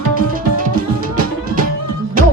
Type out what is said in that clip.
(no speech)